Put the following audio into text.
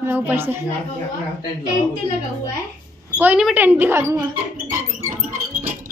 मैं ऊपर से टेंट लगा हुआ है। कोई नहीं, मैं टेंट दिखा दूंगा।